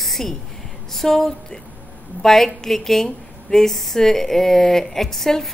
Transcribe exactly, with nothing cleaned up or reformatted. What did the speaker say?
See. So by clicking this uh, Excel.